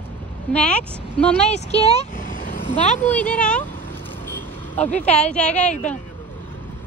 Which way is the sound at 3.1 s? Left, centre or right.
Centre.